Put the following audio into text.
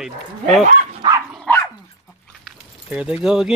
Oh, there they go again.